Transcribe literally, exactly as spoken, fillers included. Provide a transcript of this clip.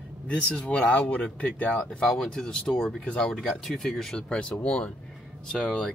This is what I would have picked out if I went to the store, because I would have got two figures for the price of one. So like.